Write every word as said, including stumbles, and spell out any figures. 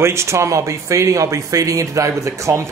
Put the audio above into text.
Each time I'll be feeding, I'll be feeding in today with the compound.